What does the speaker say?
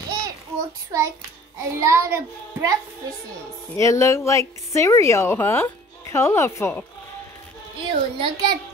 It looks like a lot of breakfasts. It looks like cereal, huh? Colorful. Ew, look at